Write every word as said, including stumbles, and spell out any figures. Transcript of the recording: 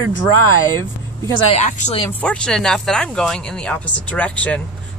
Drive because I actually am fortunate enough that I'm going in the opposite direction.